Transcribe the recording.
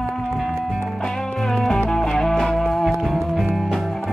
(no speech)